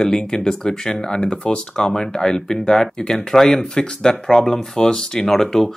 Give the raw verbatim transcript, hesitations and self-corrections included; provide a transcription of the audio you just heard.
The link in description and in the first comment I'll pin that. You can try and fix that problem first in order to